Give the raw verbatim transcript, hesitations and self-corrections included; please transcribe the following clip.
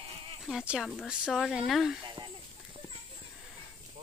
यहाँ चाहिँ हाम्रो सर होइन।